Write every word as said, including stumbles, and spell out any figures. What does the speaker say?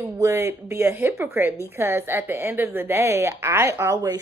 Would be a hypocrite, because at the end of the day, I always